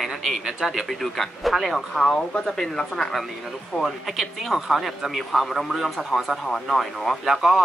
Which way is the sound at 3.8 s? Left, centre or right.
Centre.